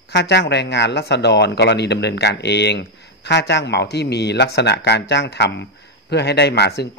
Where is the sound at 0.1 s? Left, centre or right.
Left.